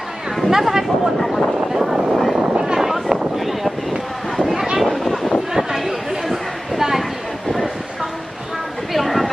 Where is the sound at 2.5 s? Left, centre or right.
Right.